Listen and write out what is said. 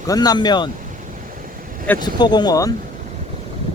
건남면 엑스포공원.